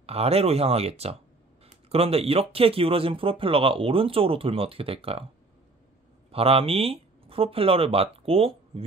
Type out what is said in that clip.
아래로 향하겠죠. 그런데 이렇게 기울어진 프로펠러가 오른쪽으로 돌면 어떻게 될까요? 바람이 프로펠러를 맞고